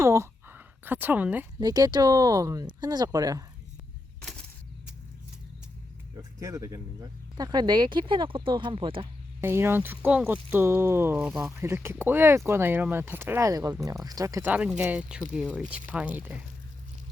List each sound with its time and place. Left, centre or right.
0.0 s speech: centre
4.2 s a sound: centre
6.1 s speech: centre
9.4 s speech: centre